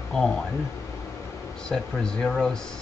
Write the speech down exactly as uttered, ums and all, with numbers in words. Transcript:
On, set for zero.